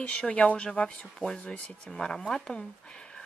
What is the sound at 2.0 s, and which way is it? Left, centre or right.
Speech, centre.